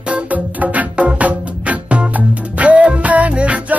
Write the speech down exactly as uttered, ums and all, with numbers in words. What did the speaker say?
Oh man is just.